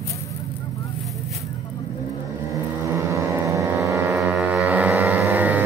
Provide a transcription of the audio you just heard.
(no speech)